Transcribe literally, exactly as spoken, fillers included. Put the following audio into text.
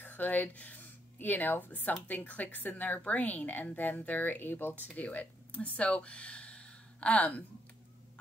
could, you know, something clicks in their brain and then they're able to do it. So, um,